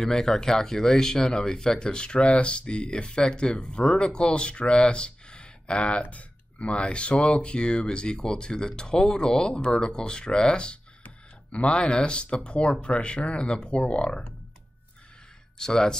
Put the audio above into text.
To make our calculation of effective stress, the effective vertical stress at my soil cube is equal to the total vertical stress minus the pore pressure and the pore water. So that's